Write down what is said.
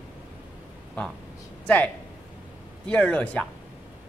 啊，在第二肋下。